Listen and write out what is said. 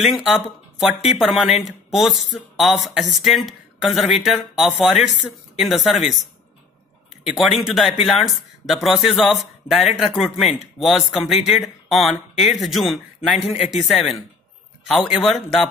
Filling up 40 permanent posts of Assistant Conservator of Forests in the service. According to the appellants, the process of direct recruitment was completed on 8th June 1987. However, the